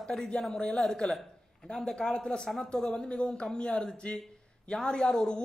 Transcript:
சட்ட ரீதியான முறையெல்லாம் இருக்கல. ஏன்னா அந்த காலத்துல சனத்தொகை வந்து மிகவும் கம்மியா இருந்துச்சு. யார் யார் ஒரு